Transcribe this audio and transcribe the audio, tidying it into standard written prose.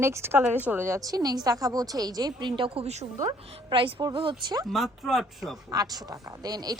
Next কালারে চলে যাচ্ছি। নেক্সট দেখাবো হচ্ছে এই যে প্রিন্টটাও খুবই সুন্দর, প্রাইস পড়বে হচ্ছে মাত্র 800 আপু। 800 টাকা। দেন এটা।